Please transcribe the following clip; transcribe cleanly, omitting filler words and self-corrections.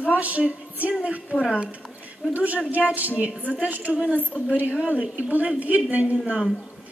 Ваших цінних порад. Ми дуже вдячні за те, що ви нас оберігали і були віддані нам.